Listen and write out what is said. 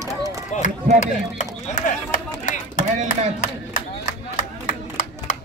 6-40 final match.